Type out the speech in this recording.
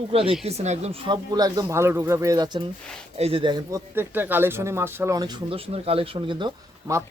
টুকরা দেখতেছেন একদম সবগুলো একদম ভালো টুকরা পেয়ে যাচ্ছেন। এই যে দেখেন প্রত্যেকটা কালেকশনই মার্শাল অনেক সুন্দর সুন্দর কালেকশন কিন্তু। মাত্র।